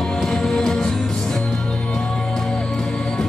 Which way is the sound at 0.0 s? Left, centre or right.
Centre.